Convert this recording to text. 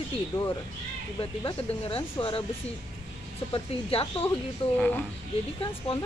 Tidur, tiba-tiba kedengeran suara besi seperti jatuh gitu. Jadi kan spontan.